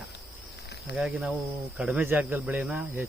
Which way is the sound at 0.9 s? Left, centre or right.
Centre.